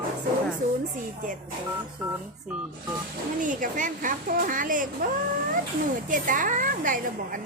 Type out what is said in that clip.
0047 0047 มื่อนี้กับแฟนคลับโทรหาเลขเบิดมือเจตังได้ระบอกอัน